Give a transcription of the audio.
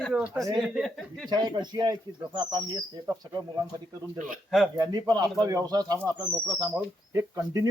व्यवस्था आणि इच्छा एक अशी आहे की जसं आता मी सेटअप सगळ्या मुलांसाठी करून दिलं, यांनी पण आपला व्यवसाय सांभाळून, आपल्या नोकऱ्या सांभाळून हे कंटिन्यू.